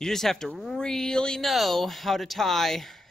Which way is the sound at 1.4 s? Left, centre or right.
Centre.